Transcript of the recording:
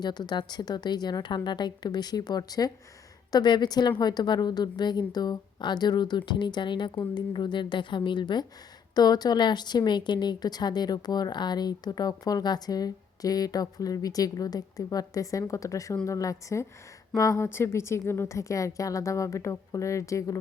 যত যাচ্ছে ততই যেন ঠান্ডাটা একটু বেশি পড়ছে। তো ভেবেছিলাম হয়তো বা রোদ উঠবে, কিন্তু আজও রোদ উঠেনি, জানি না কোন দিন রোদের দেখা মিলবে। তো চলে আসছি মেয়েকে নিয়ে একটু ছাদের উপর। আর এই তো টক ফল গাছের যে টক ফলের বিচিগুলো দেখতে পারতেছেন কতটা সুন্দর লাগছে। মা হচ্ছে বিচিগুলো থেকে আর কি আলাদাভাবে টক ফলের যেগুলো।